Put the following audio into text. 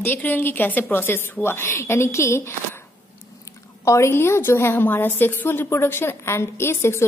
देख रहे होंगे कैसे प्रोसेस हुआ, यानी कि ऑरेलिया जो है हमारा sexual reproduction and asexual.